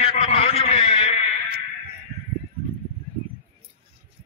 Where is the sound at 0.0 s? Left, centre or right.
Left.